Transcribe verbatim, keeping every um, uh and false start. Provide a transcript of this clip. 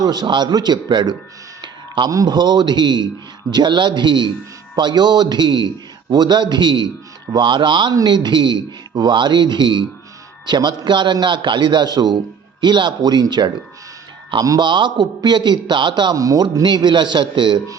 సార్లు చెప్పాడు. అంభోధి జలధి పయోధి ఉదధి వారాన్నిధి వారిధి. చమత్కారంగా కాళిదాసు ఇలా పూరించాడు. అంబా కుప్యతి తాత మూర్ధ్ని విలసత్.